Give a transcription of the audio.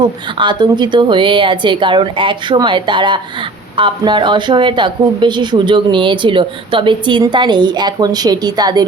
খুব আতঙ্কিত হয়ে আছে, কারণ এক সময় তারা আপনার অসহায়তা খুব বেশি সুযোগ নিয়েছিল। তবে চিন্তা নেই, এখন সেটি তাদের।